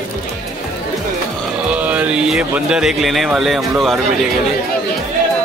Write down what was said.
और ये बंदर एक लेने वाले हम लोग आरू बेटे के लिए।